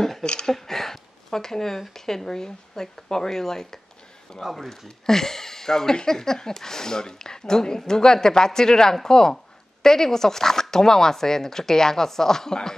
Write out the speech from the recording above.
What kind of kid were you? Like, what were you like? 까불이지. 까불이? Naughty. 누구한테 맞지를 않고 때리고서 후다닥 도망왔어. 얘는 그렇게 약었어.